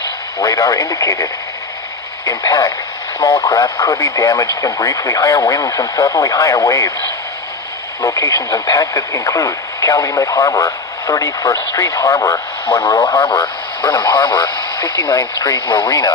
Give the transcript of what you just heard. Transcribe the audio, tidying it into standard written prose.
Radar indicated. Impact, small craft could be damaged in briefly higher winds and suddenly higher waves. Locations impacted include Calumet Harbor, 31st Street Harbor, Monroe Harbor, Burnham Harbor, 59th Street Marina.